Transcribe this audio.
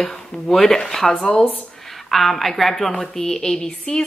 Wood puzzles. I grabbed one with the ABCs.